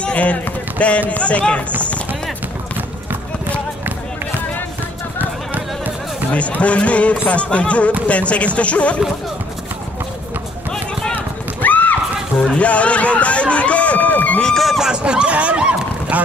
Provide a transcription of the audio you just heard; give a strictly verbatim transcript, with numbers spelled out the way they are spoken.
And ten seconds. Miss Puli, pass to Jude, ten seconds to shoot. Julia, rebound by Nico. Nico, pass to Jen.